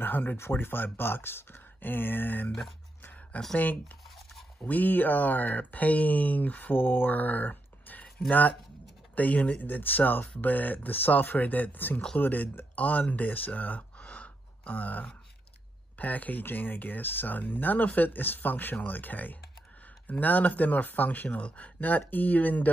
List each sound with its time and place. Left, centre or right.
0.0 s a sound: left
0.4 s speech: left
3.5 s speech: left
21.4 s speech: left
21.7 s speech: left